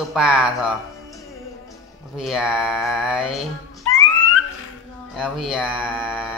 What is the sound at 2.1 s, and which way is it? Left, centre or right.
A man's voice, centre.